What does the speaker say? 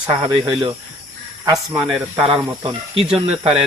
সাহাবী হইল আসমানের তারার মতন। কি জন্য তার?